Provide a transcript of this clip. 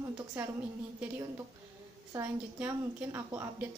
Untuk serum ini. Jadi untuk selanjutnya mungkin aku update.